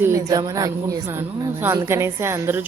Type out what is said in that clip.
ఇద్దామని అనుకుంటున్నాను. సో అందుకనేసి అందరూ.